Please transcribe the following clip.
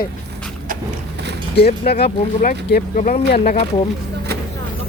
เก็บนะครับผมกำลังเก็บกำลังเมียนนะครับผม